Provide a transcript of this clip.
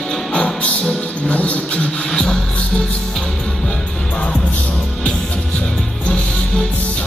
Upset, Nose, Barbershop.